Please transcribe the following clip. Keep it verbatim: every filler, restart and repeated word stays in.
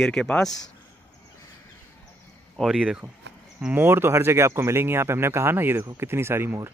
के पास। और ये देखो मोर तो हर जगह आपको मिलेंगे यहाँ पे, हमने कहा ना, ये देखो कितनी सारी मोर।